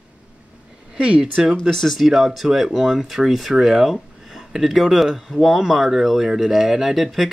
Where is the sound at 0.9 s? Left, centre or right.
Right.